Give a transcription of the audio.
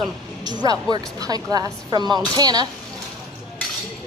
Droughtworks pint glass from Montana.